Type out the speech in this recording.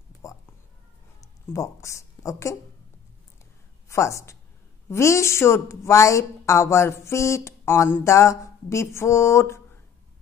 Box. Okay. First, we should wipe our feet on the before.